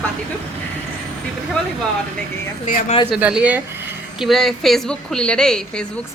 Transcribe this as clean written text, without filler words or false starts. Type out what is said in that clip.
বাতিটো দি পঠিয়াব লাগিব আৰু তেনেকৈ। আচলতে আমাৰ জোনালীয়ে কি বোলে ফেচবুক খুলিলে দেই, ফেচবুক।